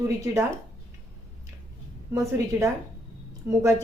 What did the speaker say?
तुरीची डाळ, मसुरीची डाळ, मुगाची.